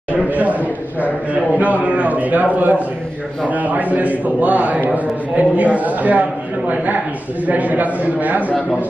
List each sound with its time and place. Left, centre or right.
0.1 s a sound: right
1.3 s a man's voice: right
7.4 s a man's voice: right